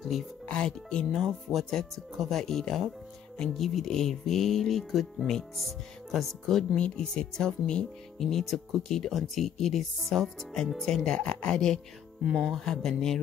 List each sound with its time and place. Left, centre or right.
0.0 s speech: centre
0.5 s speech: centre
1.1 s speech: centre
6.7 s speech: centre
8.2 s speech: centre
11.1 s speech: centre